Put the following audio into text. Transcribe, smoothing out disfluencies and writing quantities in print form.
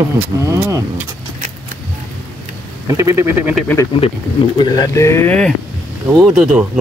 Intip, intip, intip, intip, intip, intip. Udah deh. Tuh, tuh, tuh.